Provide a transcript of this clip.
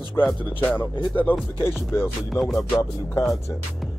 Subscribe to the channel and hit that notification bell so you know when I'm dropping new content.